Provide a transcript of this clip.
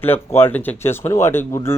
యొక్క క్వాలిటీని చెక్ చేసుకుని వాటి గుడ్లు.